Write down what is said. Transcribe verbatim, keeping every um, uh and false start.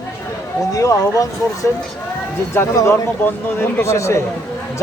উনিও আহ্বান করছেন যে জাতি, ধর্ম, বর্ণ নির্বিশেষে।